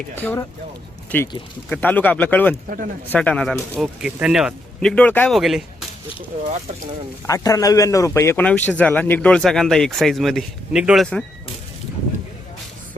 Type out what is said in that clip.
ठीक आहे. तालुका आपला कळवण, सटाणा तालुका. ओके, धन्यवाद. निगडोळ काय भाव गेले? 1899 रुपये. 1900 झाला निगडोळचा कांदा एक साईज मध्ये. निगडोळच ना?